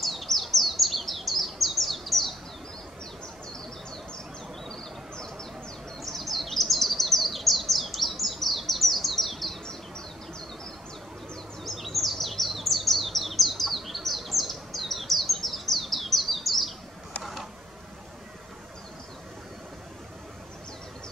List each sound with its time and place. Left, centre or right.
0.0 s bird: centre
4.6 s bird: centre
6.1 s chirp: centre
11.6 s chirp: centre
17.2 s a sound: centre